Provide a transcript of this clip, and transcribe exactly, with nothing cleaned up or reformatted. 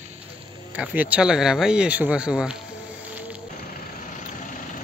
काफ़ी अच्छा लग रहा है भाई ये सुबह सुबह।